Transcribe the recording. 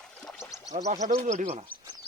আমার বাসাটাও উঠিব না।